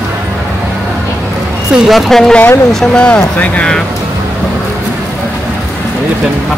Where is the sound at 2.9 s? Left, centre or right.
Centre.